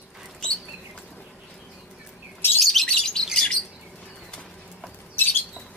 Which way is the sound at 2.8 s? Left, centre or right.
Centre.